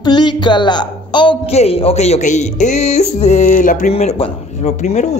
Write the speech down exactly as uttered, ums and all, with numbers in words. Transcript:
Explícala. Ok, ok, ok. Es de la primera. Bueno, lo primero.